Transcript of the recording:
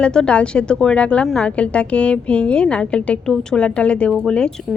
তো ডাল সেদ্ধ করে রাখলাম, নারকেলটাকে ভেঙে নারকেলটা একটু ছোলার ডালে দেবো বলে।